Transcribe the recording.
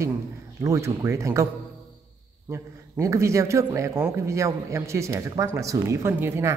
Trình nuôi trùn quế thành công nhé. Những cái video trước này có một cái video em chia sẻ cho các bác là xử lý phân như thế nào.